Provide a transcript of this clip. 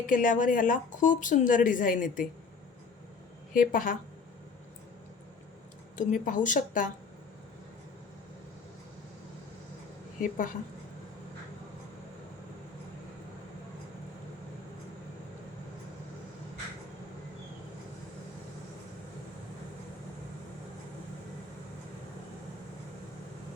केल्यावर ह्याला खूप सुंदर डिझाईन येते. हे पहा, तुम्ही पाहू शकता. हे पहा.